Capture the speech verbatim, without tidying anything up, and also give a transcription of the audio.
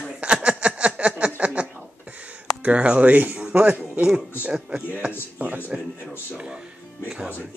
Thanks for your help. Girly. Birth control drugs, Yaz, Yasmin, and Ocella may cause an